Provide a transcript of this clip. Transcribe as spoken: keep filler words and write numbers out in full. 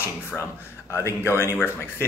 From. Uh, they can go anywhere from like